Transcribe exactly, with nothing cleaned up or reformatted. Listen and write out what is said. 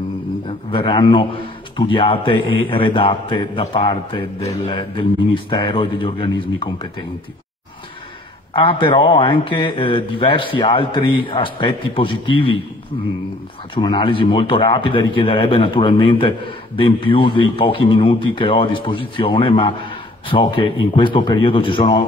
verranno studiate e redatte da parte del, del Ministero e degli organismi competenti. Ha però anche eh, diversi altri aspetti positivi. Mm, faccio un'analisi molto rapida, richiederebbe naturalmente ben più dei pochi minuti che ho a disposizione, ma so che in questo periodo ci sono